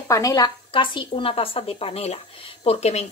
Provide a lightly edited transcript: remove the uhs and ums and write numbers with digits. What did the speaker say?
Panela, casi una taza de panela, porque me